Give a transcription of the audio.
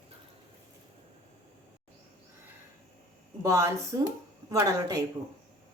Balls వడల type.